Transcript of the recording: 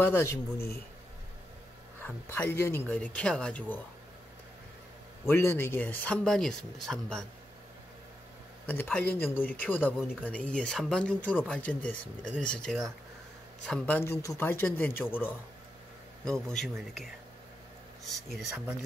받으신 분이 한 8년인가 이렇게 키워가지고, 원래는 이게 3반이었습니다. 3반. 근데 8년 정도 이렇게 키우다 보니까 이게 3반 중투로 발전됐습니다. 그래서 제가 3반 중투 발전된 쪽으로 요 보시면 이렇게 3반.